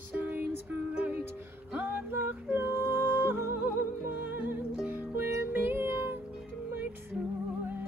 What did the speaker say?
Shines bright on Loch Lomond, where me and my true.